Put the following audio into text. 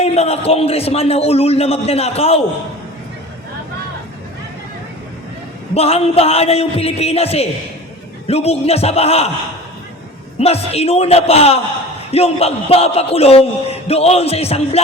Mga congressman na ulul na magnanakaw. Bahang-baha na yung Pilipinas eh. Lubog na sa baha. Mas inuna pa yung pagpapakulong doon sa isang